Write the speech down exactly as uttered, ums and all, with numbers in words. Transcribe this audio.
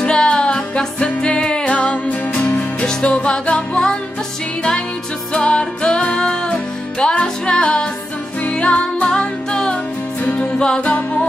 Vrea ca să te am. Ești o vagabondă și n-ai nicio soartă, dar aș vrea să-mi fii amantă. Sunt un vagabond.